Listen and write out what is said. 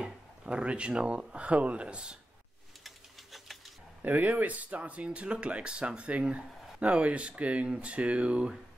original holders. There we go, it's starting to look like something. Now we're just going to